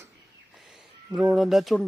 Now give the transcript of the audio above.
ബ്രൂണോന്റെ ചുണ്ട.